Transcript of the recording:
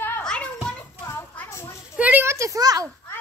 I don't want to throw. I don't want to throw. Who do you want to throw?